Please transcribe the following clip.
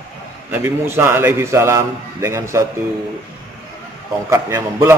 Nabi Musa alaihi salam dengan satu tongkatnya membelah.